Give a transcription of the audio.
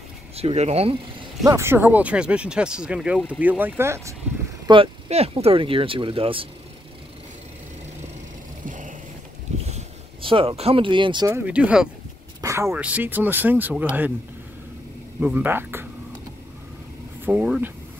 See what we got on. Not sure how well transmission test is going to go with the wheel like that, but yeah, we'll throw it in gear and see what it does. So coming to the inside, we do have power seats on this thing, so we'll go ahead and move them back, forward.